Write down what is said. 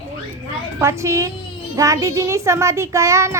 પછી ગાંધીજીની સમાધિ કયા?